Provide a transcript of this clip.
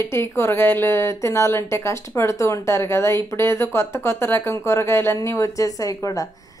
కూరగాయలు తినాలంటే కష్టపడుతూ ఉంటారు కదా. ఇప్పుడు ఏదో కొత్త కొత్త రకం కూరగాయలు అన్నీ వచ్చేసాయి కూడా.